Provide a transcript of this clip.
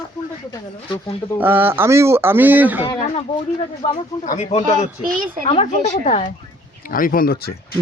আমি আমি আমি ফোনটা ধরছি। আমার ফোনটা কোথায়? আমি ফোন ধরছি।